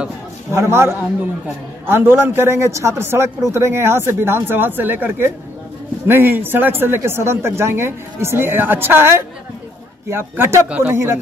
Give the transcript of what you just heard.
भरमार आंदोलन करेंगे, छात्र सड़क पर उतरेंगे, यहाँ से विधानसभा से लेकर के नहीं, सड़क से लेकर सदन तक जाएंगे। इसलिए अच्छा है कि आप कटअप को नहीं रख।